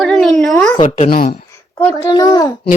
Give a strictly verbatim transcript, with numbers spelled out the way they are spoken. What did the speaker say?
నిన్ను కొట్టును. కొట్టును.